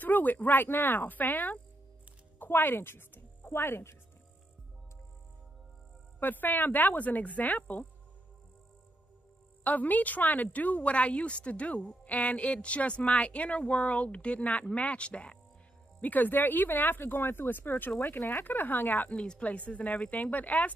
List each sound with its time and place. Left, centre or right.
0.0 s a woman's voice: left
6.1 s a woman's voice: left
9.6 s a woman's voice: left
16.0 s a woman's voice: left
19.0 s a woman's voice: left